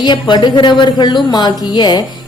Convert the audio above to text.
செய்யப்படுகிறவர்களுமாகிய.